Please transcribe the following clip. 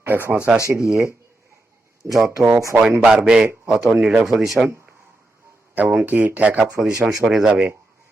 85 দিয়ে যত পয়েন্ট বাড়বে অত নিডল পজিশন এবং কি take up position সরে যাবে।